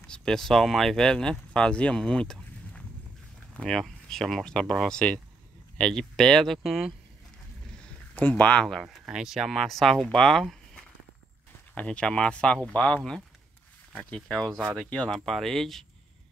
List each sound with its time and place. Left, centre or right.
0.0 s speech: centre
7.8 s a sound: left
8.9 s speech: centre
11.7 s speech: centre
15.0 s speech: centre